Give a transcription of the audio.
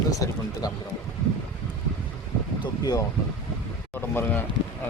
சரி பண்ணிட்டு காமிக்கிறோம். தொப்பி ஓட்டம் பாருங்கள்.